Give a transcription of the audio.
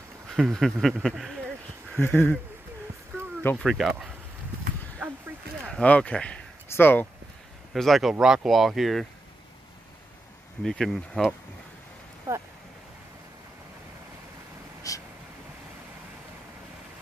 Don't freak out. I'm freaking out. Okay. So there's like a rock wall here. And you can, oh. What?